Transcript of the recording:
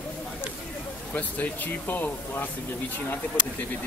Questo è Cipo, qua se vi avvicinate potete vedere.